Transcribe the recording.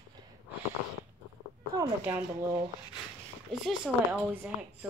Comment down below. Is this how I always act?